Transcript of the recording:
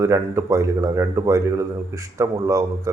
രണ്ട് പൈലുകളാണ്. രണ്ട് പൈലുകളിൽ നിങ്ങൾക്ക് ഇഷ്ടമുള്ള ഒന്ന്.